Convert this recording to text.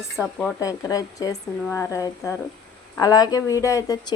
Support encourage చేసిన వారు అవుతారు. అలాగే వీడియో అయితే.